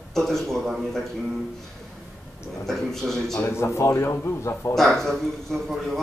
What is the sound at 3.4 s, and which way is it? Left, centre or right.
A man's voice, left.